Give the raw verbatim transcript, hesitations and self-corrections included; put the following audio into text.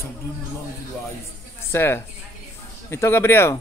São tudo no nome de Luiz. Certo. Então, Gabriel.